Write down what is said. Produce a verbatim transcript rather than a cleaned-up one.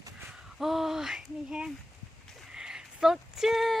โอ้ยมีแห้ง สดชื่